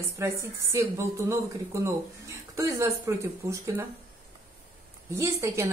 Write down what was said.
Спросить всех болтунов и крикунов, кто из вас против Пушкина? Есть такие?